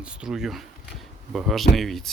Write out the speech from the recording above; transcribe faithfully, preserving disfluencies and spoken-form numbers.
Демонструю багажний відсік.